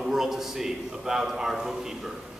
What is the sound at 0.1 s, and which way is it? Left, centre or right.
A man's voice, centre.